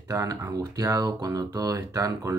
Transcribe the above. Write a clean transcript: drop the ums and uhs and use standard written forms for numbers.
Están angustiados, cuando todos están con